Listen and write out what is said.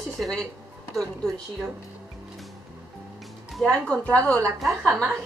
Si se ve Don Shiro. Ya ha encontrado la caja mágica.